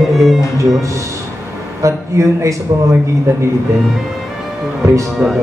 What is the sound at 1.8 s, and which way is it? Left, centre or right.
Speech, right.